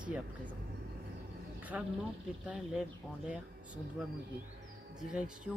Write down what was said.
À présent. Gravement, Pépin lève en l'air son doigt mouillé. Direction.